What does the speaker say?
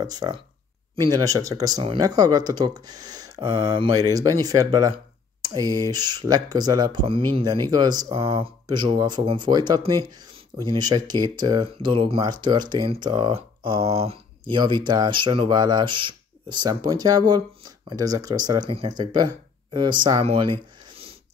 Fel. Minden esetre köszönöm, hogy meghallgattatok, a mai részben ennyi fért bele, és legközelebb, ha minden igaz, a Peugeot-val fogom folytatni, ugyanis egy-két dolog már történt a javítás, renoválás szempontjából, majd ezekről szeretnék nektek beszámolni.